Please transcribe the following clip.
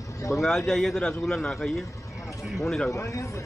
बंगाल जाइए तो रसगुल्ला ना खाइए, हो नहीं सकता।